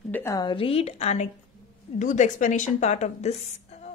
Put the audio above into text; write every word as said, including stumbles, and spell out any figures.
Uh, read and do the explanation part of this.